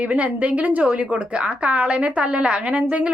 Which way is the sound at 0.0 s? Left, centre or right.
Right.